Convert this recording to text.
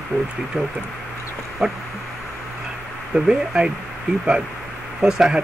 forgery token. But the way I debug, first I had